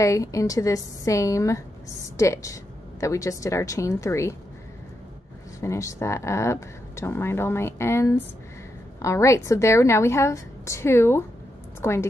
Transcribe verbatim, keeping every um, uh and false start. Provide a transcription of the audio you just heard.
Into this same stitch that we just did our chain three. Finish that up. Don't mind all my ends. All right, so there now we have two. It's going to